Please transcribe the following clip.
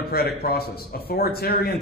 Democratic process. Authoritarian.